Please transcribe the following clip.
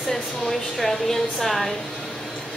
Excess moisture out of the inside.